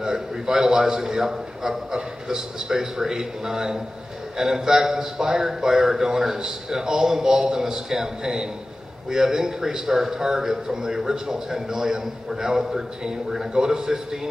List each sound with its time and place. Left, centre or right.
0.0 s a man's voice: centre